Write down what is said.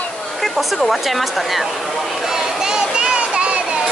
結構すぐ終わっちゃいましたね。